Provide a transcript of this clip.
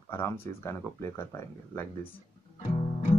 आराम से इस गाने को प्ले कर पाएंगे, लाइक this.